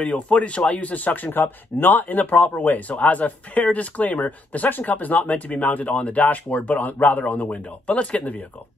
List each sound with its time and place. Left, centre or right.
0.0 s speech: left